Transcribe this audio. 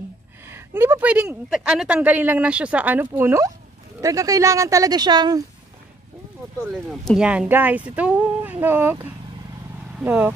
Hindi ba pwedeng ano, tanggalin lang na siya sa ano, puno? Talaga kailangan talaga siyang Putulin ang Yan, guys. Ito, look. Look.